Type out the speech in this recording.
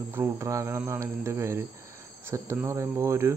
Blue dragon എന്നാണ് ഇതിന്റെ പേര്. സെറ്റെന്ന് പറയുമ്പോൾ ഒരു